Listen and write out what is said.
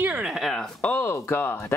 Year and a half. Oh, God.